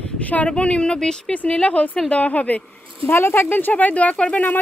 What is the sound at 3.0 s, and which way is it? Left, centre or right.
Speech, left.